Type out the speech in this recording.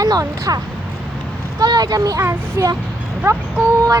นนค่ะ ก็เลยจะมีอาเซียรบกวน